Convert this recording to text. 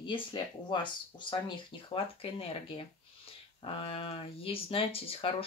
Если у вас у самих нехватка энергии, есть, знаете, хороший.